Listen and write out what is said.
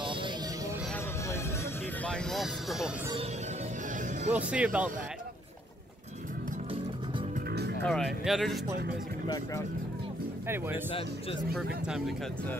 You won't have a place if you keep buying wall scrolls. We'll see about that. Alright, yeah, they're just playing music in the background. Anyways. Is that just perfect time to cut to